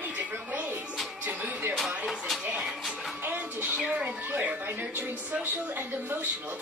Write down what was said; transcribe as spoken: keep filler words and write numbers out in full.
Different ways to move their bodies and dance, and to share and care by nurturing social and emotional.